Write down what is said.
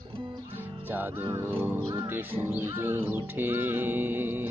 চাঁদ উঠে সূর্য উঠে।